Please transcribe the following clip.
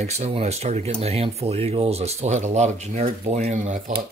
So when I started getting a handful of eagles, I still had a lot of generic bullion, and I thought,